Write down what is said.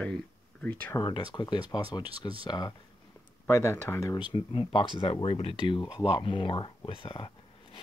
I returned as quickly as possible, just because by that time there was boxes that were able to do a lot more with.